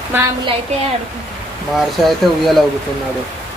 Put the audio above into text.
మామూలు అయితే ఆడుకుంటాం. మా హర్ష అయితే ఉయ్యాల ఊగుతున్నాడు.